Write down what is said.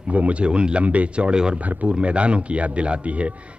वो मुझे उन लंबे चौड़े और भरपूर मैदानों की याद दिलाती है।